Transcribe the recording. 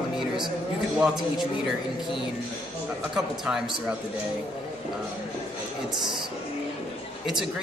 Meters. You could walk to each meter in Keene a couple times throughout the day. It's a great